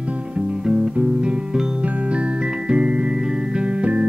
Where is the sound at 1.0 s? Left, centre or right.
Right.